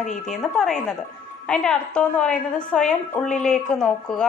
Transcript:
രീതി എന്ന് പറയുന്നത്. അതിന്റെ അർത്ഥം എന്ന് പറയുന്നത് സ്വയം ഉള്ളിലേക്ക് നോക്കുക.